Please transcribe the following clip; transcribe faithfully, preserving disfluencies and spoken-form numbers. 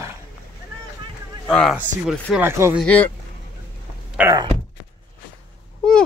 Ah, see what it feel like over here. Ah. Woo.